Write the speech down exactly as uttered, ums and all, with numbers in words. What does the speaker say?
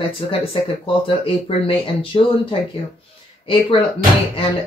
Let's look at the second quarter, April, May, and June. Thank you. April, May, and